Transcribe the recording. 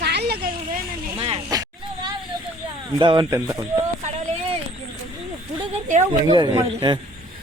இந்தா வந்துட்டேன், இந்தா வந்துட்டேன். எங்க இருக்கு? ஆ.